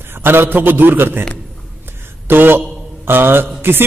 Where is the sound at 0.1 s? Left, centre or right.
Right.